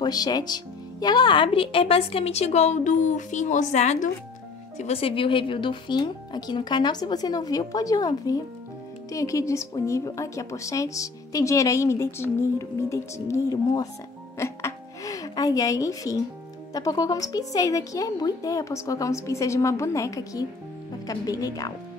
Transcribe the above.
Pochete. E ela abre, é basicamente igual ao do Finn Rosado. Se você viu o review do Finn aqui no canal, se você não viu, pode ir lá ver. Tem aqui disponível, aqui a pochete. Tem dinheiro aí? Me dê dinheiro, me dê dinheiro, moça. Ai, ai, enfim. Dá pra colocar uns pincéis aqui, é boa ideia. Posso colocar uns pincéis de uma boneca aqui. Vai ficar bem legal.